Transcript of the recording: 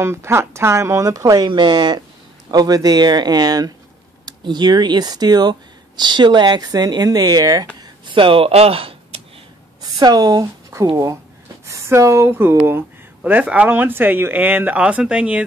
Time on the play mat over there, and Yuri is still chillaxing in there. So, so cool. So cool. Well, that's all I want to tell you. And the awesome thing is,